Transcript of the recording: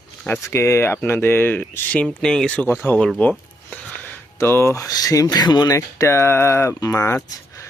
আজকে আপনাদের শিম্প নিয়ে কিছু কথা বলবো। তো শিম্প এমন একটা মাছ।